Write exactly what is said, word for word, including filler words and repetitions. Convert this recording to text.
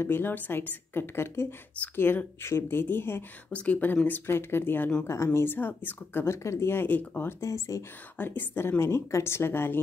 बेला और साइड से कट करके स्क्वायर शेप दे दी है। उसके ऊपर हमने स्प्रेड कर दिया आलूओं का अमेज़ा, इसको कवर कर दिया एक और तह से और इस तरह मैंने कट्स लगा लिए।